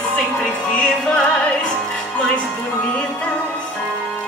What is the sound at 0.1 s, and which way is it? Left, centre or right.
Music, centre.